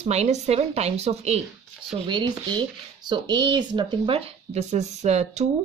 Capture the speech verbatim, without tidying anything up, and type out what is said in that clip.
Minus seven times of A. So where is A? So A is nothing but this is uh, two.